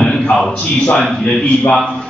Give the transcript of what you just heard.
能考计算题的地方。